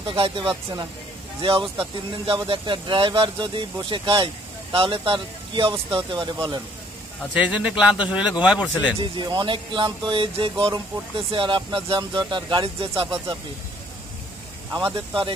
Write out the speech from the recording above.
তো খাইতে পারছে না, যে অবস্থা। 3 দিন যাবত একটা ড্রাইভার যদি বসে খায় তাহলে তার কি অবস্থা হতে পারে বলেন? আচ্ছা, এই জন্য ক্লান্ত শরীরে ঘুমায় পড়ছিলেন? জি জি, অনেক ক্লান্ত। এই যে গরম পড়তেছে আর আপনার জ্যামজট আর গাড়ির যে চাপাচাপি, আমাদের তো আর।